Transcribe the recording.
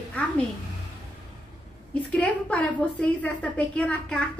Amém. Escrevo para vocês esta pequena carta.